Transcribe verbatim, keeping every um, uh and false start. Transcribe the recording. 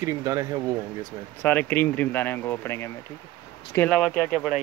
Cream दाने हैं वो होंगे इसमें। सारे क्रीम क्रीम दाने होंगे वो पड़ेंगे हमें, ठीक है। उसके अलावा क्या क्या पड़ा है?